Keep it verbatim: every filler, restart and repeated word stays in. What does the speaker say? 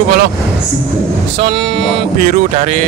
Bolo. Sound biru dari.